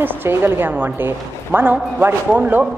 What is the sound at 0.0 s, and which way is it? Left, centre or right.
A woman's voice, right.